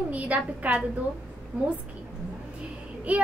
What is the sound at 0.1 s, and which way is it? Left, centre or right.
Speech, right.